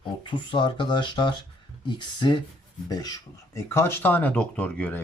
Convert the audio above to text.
30 arkadaşlar, x'i 5 bulurum. Kaç tane doktor görev?